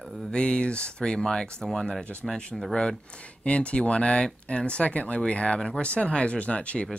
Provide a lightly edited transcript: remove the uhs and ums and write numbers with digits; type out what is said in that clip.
these three mics, the one that I just mentioned, the Rode NT1A, and secondly we have, and of course Sennheiser is not cheap.